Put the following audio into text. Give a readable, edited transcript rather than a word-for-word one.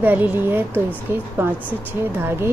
Valley ली है तो इसके 5 से 6 धागे।